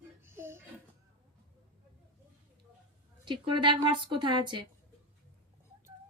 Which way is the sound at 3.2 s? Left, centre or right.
Centre.